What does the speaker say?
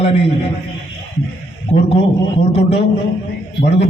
కోరుకుంటూ బడుగు.